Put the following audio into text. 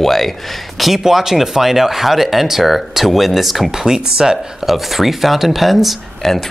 Keep watching to find out how to enter to win this complete set of 3 fountain pens and 3.